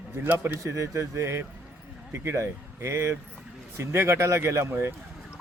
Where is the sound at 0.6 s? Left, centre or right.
Right.